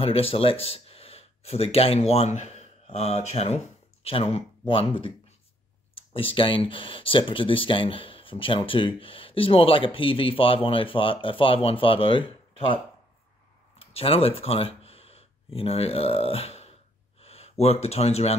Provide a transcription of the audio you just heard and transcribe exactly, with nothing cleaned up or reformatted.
hundred S L X for the gain one uh, channel, channel one with the, this gain separate to this gain from channel two. This is more of like a P V five one oh five, uh, five one five oh type channel. They've kind of, you know, uh, worked the tones around.